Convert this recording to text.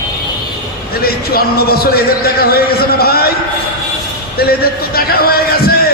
তাহলে এই 54 বছর এদের দেখা হয়ে গেছে না ভাই? তাহলে এদের তো দেখা হয়ে গেছে।